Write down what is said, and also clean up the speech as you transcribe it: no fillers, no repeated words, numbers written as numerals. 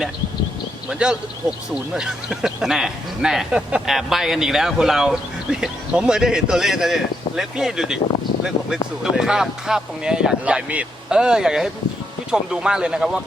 เนี่ย เหมือนจะ60มา แน่แน่แอบใบกันอีกแล้วคนเรา ผมเหมือนได้เห็นตัวเลขนะเนี่ยเลข พี่ดูดิ เลข6เลข0 ดูคาบตรงเนี้ยอยาก รอยมีด เอออยากให้ผู้ชมดูมากเลยนะครับว่า